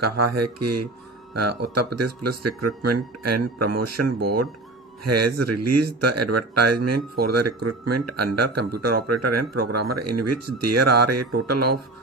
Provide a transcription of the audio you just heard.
कहा है कि Uttar Pradesh Police Recruitment and Promotion Board has released the advertisement for the recruitment under computer operator and programmer, in which there are a total of